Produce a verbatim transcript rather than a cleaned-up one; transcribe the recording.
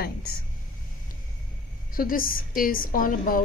Lines. So this is all about.